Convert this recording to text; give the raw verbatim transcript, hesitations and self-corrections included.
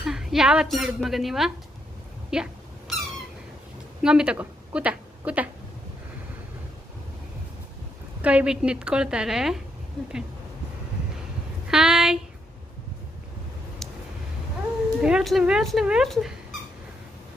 ಯಾವತ್ತು ನೋಡಿದ್ ಮಗ ನೀವ? ಯಾ ಗೊಂಬಿ ತಗೋ, ಕೂತ ಕೂತ. ಕೈ ಬಿಟ್ಟು ನಿಂತ್ಕೊಳ್ತಾರೆ. ಹಾಯ್. ಬೇಡ್ತ್ಲು ಬೇಡ್ತ್ಲು ಬೇಡ್ತ್ಲು.